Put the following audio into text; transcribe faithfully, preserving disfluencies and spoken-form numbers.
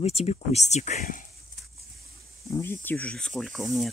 Вот тебе кустик. Видите уже сколько у меня.